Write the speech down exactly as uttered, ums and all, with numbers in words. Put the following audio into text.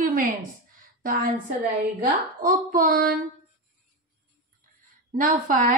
तो आंसर आएगा open. Now five.